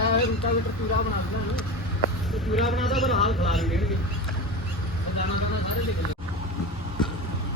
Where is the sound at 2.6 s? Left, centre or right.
Centre.